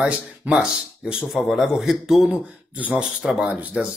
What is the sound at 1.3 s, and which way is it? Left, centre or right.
A man's voice, centre.